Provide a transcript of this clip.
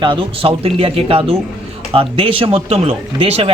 కాదు, సౌత్ ఇండియాకే కాదు, దేశం మొత్తంలో దేశ.